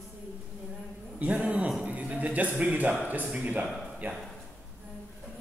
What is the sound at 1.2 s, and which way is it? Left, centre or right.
A man's voice, right.